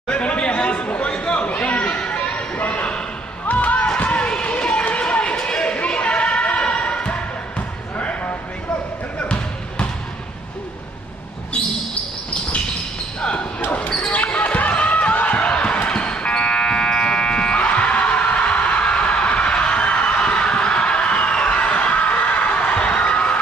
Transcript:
Gonna be a half court. Gonna be.